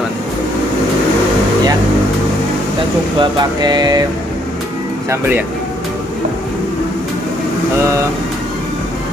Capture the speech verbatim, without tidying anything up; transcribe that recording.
Ya, kita coba pakai sambal ya. Uh,